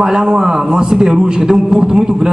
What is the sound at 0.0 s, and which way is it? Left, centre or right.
A man's voice, centre.